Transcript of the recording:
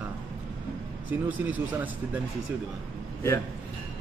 Sinusi ni Susan ang tinda ni Sisiw, di ba? Yeah.